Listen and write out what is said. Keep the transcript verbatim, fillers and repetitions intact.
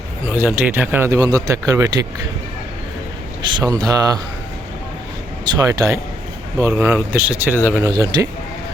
নৌযানটি ঢাকা নদী বন্দর ত্যাগ করবে ঠিক সন্ধ্যা ছয়টায়। বরগুনার উদ্দেশ্যে ছেড়ে যাবে নৌযানটি।